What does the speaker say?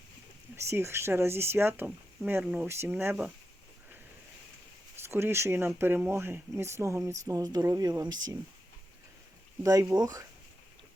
Всіх ще раз зі святом, мирного всім неба, скорішої нам перемоги, міцного, міцного здоров'я вам всім. Дай Бог.